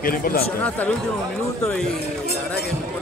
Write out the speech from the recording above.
Que es lo importante. Funcionó hasta el último minuto y la verdad que me